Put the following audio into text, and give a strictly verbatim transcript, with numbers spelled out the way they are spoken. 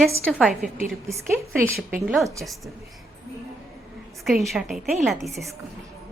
Just five fifty రూపీస్కి free షిప్పింగ్లో వచ్చేస్తుంది. స్క్రీన్ షాట్ అయితే ఇలా తీసేసుకోండి.